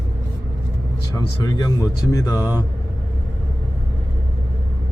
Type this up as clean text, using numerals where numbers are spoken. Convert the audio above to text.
참 설경 멋집니다.